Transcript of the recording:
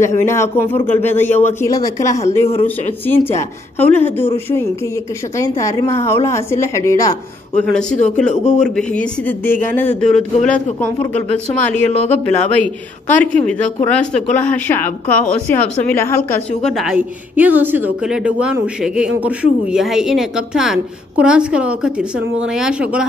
Madaxweynaha Koonfur Galbeed ayaa wakiilada kala hadlay hor u socodsiinta howlaha doorashooyinka iyo ka shaqeynta arrimaha howlahaasi la xidhiidha, wuxuuna sidoo kale uga warbixiyey sida deegaanada dowlad goboleedka Koonfur Galbeed Soomaaliya looga bilaabay qaar ka mid a kuraasta golaha shacabka oo si habsami leh halkaasi uga dhacay, iyadoo sidoo kale dhowaan uu sheegay in qorshuhu yahay inay qabtaan kuraas kale oo ka tirsan mudanayaasha golaha.